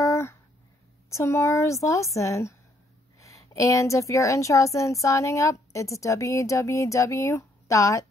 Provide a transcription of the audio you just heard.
Tomorrow's lesson. And if you're interested in signing up, it's www.